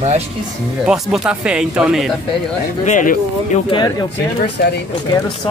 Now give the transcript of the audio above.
Acho que sim, velho. Posso botar fé então nele? Pode botar fé, relaxa. Velho, eu quero só.